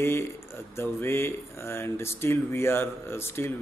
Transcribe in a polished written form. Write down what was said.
The way, and still we are.